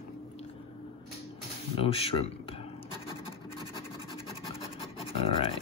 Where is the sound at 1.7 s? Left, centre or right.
Centre.